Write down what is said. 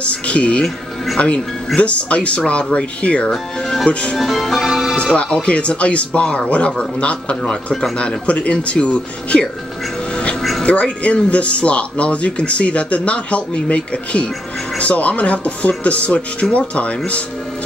Key, I mean, this ice rod right here, which is, okay, it's an ice bar, whatever. Well, not, I don't know, I click on that and put it into here. Right in this slot. Now, as you can see, that did not help me make a key. So I'm going to have to flip this switch two more times.